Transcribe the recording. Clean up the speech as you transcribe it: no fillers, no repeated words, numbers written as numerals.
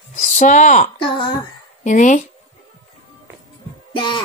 So. To. Ini? Da.